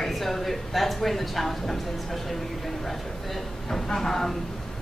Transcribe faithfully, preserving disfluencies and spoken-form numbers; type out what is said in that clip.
So there, that's when the challenge comes in, especially when you're doing a retrofit. Uh-huh. Um,